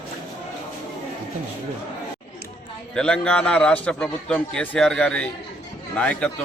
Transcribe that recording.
తెలంగాణ రాష్ట్ర ప్రభుత్వం కేసీఆర్ గారి నాయకత్వం.